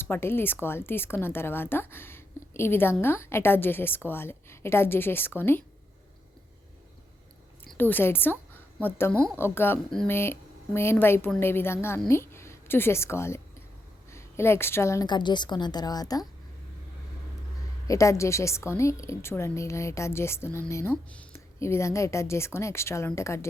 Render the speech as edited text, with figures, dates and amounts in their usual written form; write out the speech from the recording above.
పట్టీలు తీసుకోవాలి. తీసుకున్న తర్వాత ఈ విధంగా అటాచ్ చేసేసుకోవాలి. అటాచ్ చేసేసుకొని టూ సైడ్స్ మొత్తము ఒక మెయిన్ వైపు ఉండే విధంగా అన్నీ చూసేసుకోవాలి. ఇలా ఎక్స్ట్రాలను కట్ చేసుకున్న తర్వాత అటాచ్ చేసేసుకొని చూడండి, ఇలా అటాచ్ చేస్తున్నాను నేను. ఈ విధంగా అటాచ్ చేసుకొని ఎక్స్ట్రాలు ఉంటే కట్.